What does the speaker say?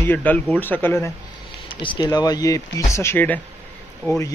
ये डल गोल्ड सा कलर है। इसके अलावा ये पीच सा शेड है और।